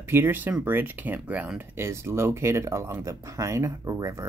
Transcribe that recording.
Peterson Bridge Campground is located along the Pine River.